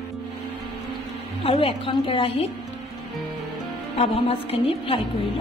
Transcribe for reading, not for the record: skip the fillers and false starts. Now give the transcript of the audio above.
আৰু এখন কেৰাহীত পাভ মাছখিনি ফ্ৰাই কৰি লওঁ।